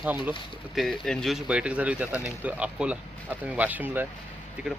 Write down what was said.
थांबलो, ते NGOची बैठक झाली होती. आता निघतोय अकोला. आता मी वाशिमला आहे तिकडे.